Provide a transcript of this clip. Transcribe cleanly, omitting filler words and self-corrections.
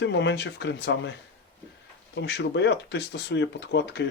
W tym momencie wkręcamy tą śrubę. Ja tutaj stosuję podkładkę.